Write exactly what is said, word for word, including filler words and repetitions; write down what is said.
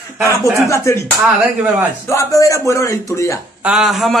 Ah, mũtungatĩri. Ah, thank you very much. Ndwambe wĩre mwĩroreri tũrĩa. Ah, hama.